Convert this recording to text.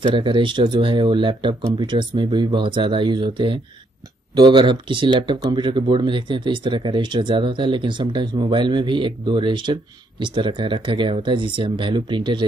तरह का रजिस्टर जो है वो लैपटॉप कंप्यूटर्स में भी बहुत ज़्यादा यूज होते हैं। तो अगर हम किसी लैपटॉप कंप्यूटर के बोर्ड में देखते हैं तो इस तरह का रजिस्टर ज़्यादा होता है, लेकिन समटाइम्स मोबाइल में भी एक दो रजिस्टर इस तरह का रखा गया होता है जिसे हम वैल्यू प्रिंटेड।